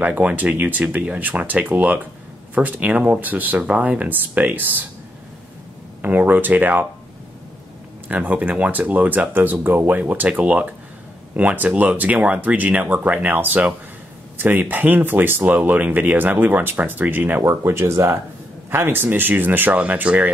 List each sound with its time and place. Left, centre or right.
0.0 s speech: right
6.0 s speech: right
8.1 s speech: right
17.4 s speech: right
18.7 s speech: right